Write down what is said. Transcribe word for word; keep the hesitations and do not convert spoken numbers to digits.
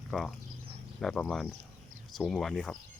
ก็ได้ประมาณ สูงประมาณนี้ครับ